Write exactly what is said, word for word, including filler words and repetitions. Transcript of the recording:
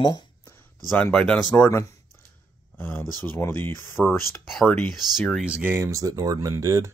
Designed by Dennis Nordman. Uh, this was one of the first party series games that Nordman did.